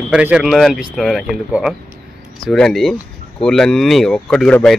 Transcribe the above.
Temperature ఉన్నది అనిపిస్తుంది నాకు ఎందుకో. చూడండి కోళ్ళన్నీ ఒక్కటి కూడా బయట.